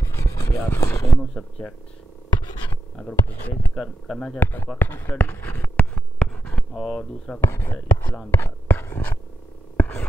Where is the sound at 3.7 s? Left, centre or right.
Centre.